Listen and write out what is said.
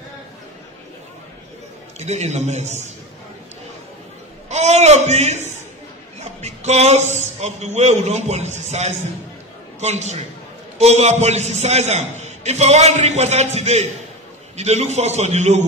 I de in a mess. All of this na bikɔs ɔf di we wi dɔn politicize di kɔntri. Over politicize am. If a wan drink wata tide, yu de luk fɔs fɔ di logo.